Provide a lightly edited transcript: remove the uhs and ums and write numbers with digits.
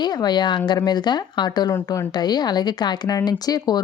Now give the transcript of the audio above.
Via Angara మీదుగా ఆటోలు ఉంటూ ఉంటాయి. అలాగే కాకినాడ నుంచి.